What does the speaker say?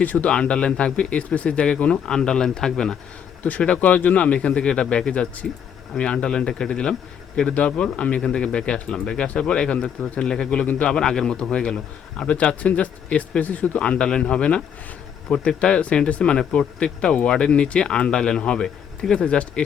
শুধু আন্ডারলাইন থাকবে, স্পেসের জায়গায় কোনো আন্ডারলাইন থাকবে না। তো সেটা করার জন্য আমি এখান থেকে এটা ব্যাকে যাচ্ছি, আমি আন্ডারলাইনটা কেটে দিলাম। কেটে দেওয়ার পর আমি এখান থেকে ব্যাকে আসলাম। ব্যাকে আসার পর এখান দেখতে পাচ্ছেন লেখাগুলো কিন্তু আবার আগের মতো হয়ে গেল। আপনি চাচ্ছেন জাস্ট স্পেসে শুধু আন্ডারলাইন হবে না, প্রত্যেকটা সেন্টেন্সে মানে প্রত্যেকটা ওয়ার্ডের নিচে আন্ডারলাইন হবে, ঠিক আছে। জাস্ট।